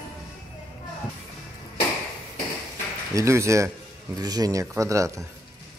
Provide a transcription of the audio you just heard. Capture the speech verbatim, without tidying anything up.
Иллюзия движения квадрата.